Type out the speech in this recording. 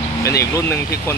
เป็นอีกรุ่นหนึ่งที่คน